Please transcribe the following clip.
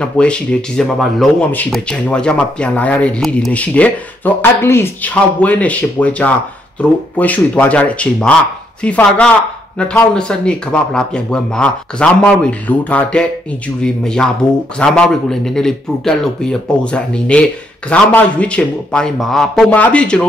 နှစ်ပွဲရှိတယ်။ဒီဇင်ဘာမှာလုံးဝမရှိပဲ January ကျမှပြန်လာရတဲ့ league တွေလည်းရှိတယ်။ဆိုတော့ at least 6ပွဲနဲ့10ပွဲကြားသူတို့ပွဲရွှေ့သွားကြတဲ့အချိန်မှာ FIFA က2022ကမ္ဘာဖလားပြိုင်ပွဲမှာကစားသမားတွေလိုထားတဲ့ injury မရဖို့ကစားသမားတွေကိုလည်းနည်းနည်းလေး protect လုပ်ပေးတဲ့ပုံစံအနေနဲ့ကစားသမားရွေးချယ်မှုအပိုင်းမှာပုံမှန်အပြည့်ကျွန်တော်